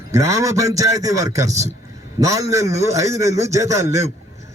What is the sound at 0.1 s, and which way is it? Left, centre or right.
A man's voice, centre.